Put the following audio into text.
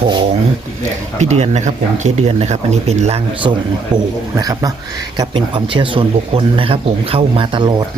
ของ พี่เดือนนะครับ ผมเคสเดือนนะครับ อันนี้เป็นร่างทรงปู่นะครับเนาะก็เป็นความเชื่อส่วนบุคคลนะครับ ผมเข้ามาตลอด